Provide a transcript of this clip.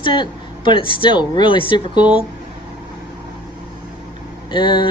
But it's still really super cool.